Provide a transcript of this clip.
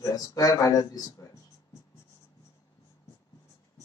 Square minus b square.